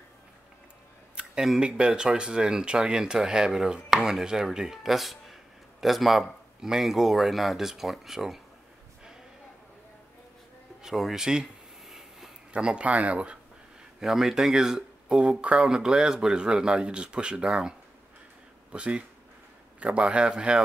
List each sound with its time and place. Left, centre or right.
1.1 s speech: centre
10.8 s speech: centre
12.5 s speech: centre
13.9 s speech: centre